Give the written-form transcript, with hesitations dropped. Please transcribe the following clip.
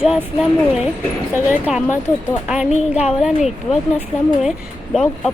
असल्यामुळे सगळे कामात होतो आणि गावाला नेटवर्क नसल्यामुळे ब्लॉग.